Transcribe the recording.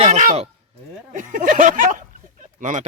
হস্তাও। না না।